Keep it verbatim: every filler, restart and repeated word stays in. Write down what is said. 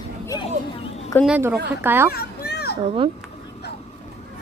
끝내도록 할까요? 여러분?